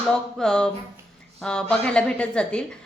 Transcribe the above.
Blog बघायला भेटत जातील.